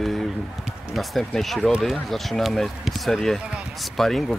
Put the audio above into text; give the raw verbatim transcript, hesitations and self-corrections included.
Następnej środy zaczynamy serię sparingów.